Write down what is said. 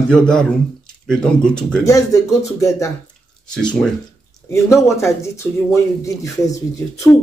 The other room, they don't go together. Yes, they go together. Since when? You know what I did to you when you did the first video? 2.